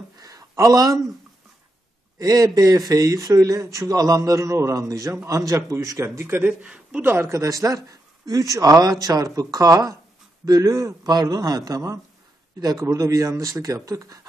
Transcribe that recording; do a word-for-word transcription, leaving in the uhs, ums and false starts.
Alan E B F'yi söyle. Çünkü alanlarını oranlayacağım. Ancak bu üçgen, dikkat et. Bu da arkadaşlar üç A çarpı K bölü, pardon, ha tamam. Bir dakika, burada bir yanlışlık yaptık.